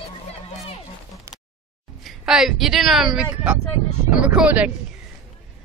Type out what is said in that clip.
Hey, you do know I'm recording.